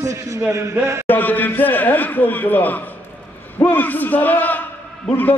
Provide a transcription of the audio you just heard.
Seçimlerinde mücadelemize el koydular. Bu hırsızlara burada.